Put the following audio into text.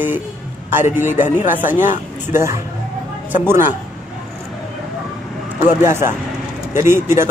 Ada di lidah ini rasanya sudah sempurna, luar biasa. Jadi tidak.